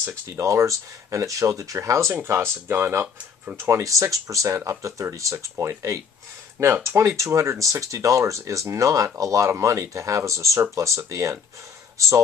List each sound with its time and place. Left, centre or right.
0.0 s speech: right
3.6 s speech: right
6.6 s speech: right